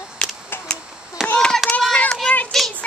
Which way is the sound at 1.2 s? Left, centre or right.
Centre.